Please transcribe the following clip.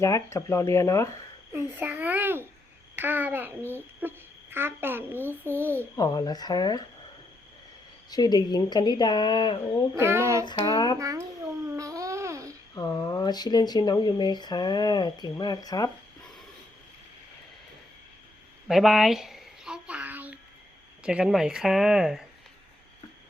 ยักษ์กับรอเรือเนาะ ไม่ใช่ คาแบบนี้ไม่คาแบบนี้สิ อ๋อเหรอคะ ชื่อเด็กหญิงกันธิดา โอ้เก่งมากครับ น้องยูเม อ๋อ ชื่อเล่นชื่อน้องยูเมค่ะ เก่งมากครับ บ๊ายบาย บ๊ายบาย เจอกันใหม่ค่ะ